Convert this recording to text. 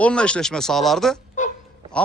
Onunla eşleşme sağlardı.